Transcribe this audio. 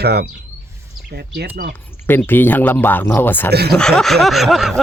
ครับ 87 เนาะ เป็นผียังลำบากเนาะว่าซั่น